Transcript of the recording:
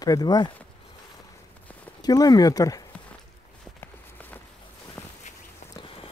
П2 километр.